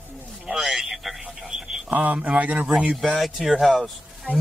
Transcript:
Am I going to bring you back to your house?